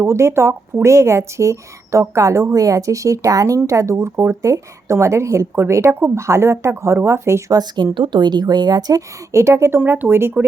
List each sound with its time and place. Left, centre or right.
0.0 s speech: right
7.5 s speech: right
8.1 s speech: right
9.0 s speech: right